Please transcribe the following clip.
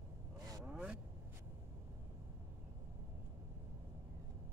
All right.